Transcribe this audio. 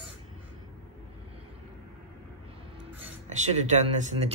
I should have done this in the